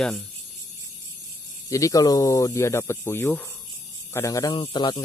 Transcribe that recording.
Jadi kalau dia dapat puyuh, kadang-kadang telat.